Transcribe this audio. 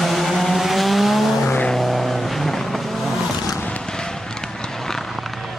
(no speech)